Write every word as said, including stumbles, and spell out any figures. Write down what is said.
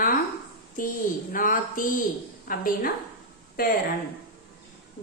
தீ நாத்தி அப்படின்னா பேரன்.